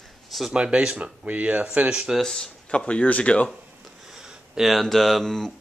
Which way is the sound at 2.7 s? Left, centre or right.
Left.